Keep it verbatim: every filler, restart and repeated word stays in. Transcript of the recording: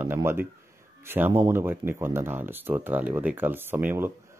నెమ్మది, క్షేమమును బట్టి నీకు వందనాలు, స్తోత్రాలు. ఉదయకాల సమయంలో.